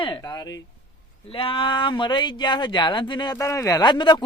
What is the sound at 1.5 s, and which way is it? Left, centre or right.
Speech, left.